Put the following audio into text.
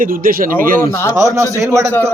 ಇದು ಉದ್ದೇಶ ನಿಮಗೆ? ಅವ್ರು ನಾವು ಸೇಲ್ ಮಾಡೋದಕ್ಕೆ.